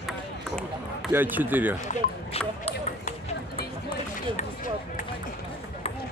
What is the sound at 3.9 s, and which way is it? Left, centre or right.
Run, left.